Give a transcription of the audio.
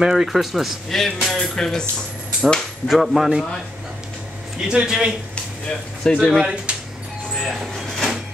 Merry Christmas. Yeah, Merry Christmas. Oh, drop money. You too, Jimmy. Yeah. See you, Jimmy. Buddy. Yeah.